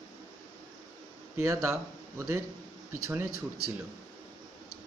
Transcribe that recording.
পেয়াদা ওদের পিছনে ছুটছিল।